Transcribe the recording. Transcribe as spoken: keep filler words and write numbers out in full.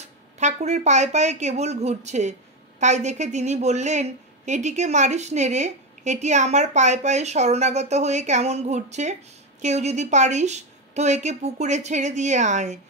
ঠাকুরের পায়ে পায়ে কেবল ঘুরছে। তাই দেখে তিনি বললেন, এটিকে মারিস নে রে, এটি আমার পায়ে পায়ে শরণাগত হয়ে কেমন ঘুরছে, কেউ যদি পারিস তো একে পুকুরে ছেড়ে দিয়ে আয়।